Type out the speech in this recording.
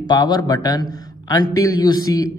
Power button until you see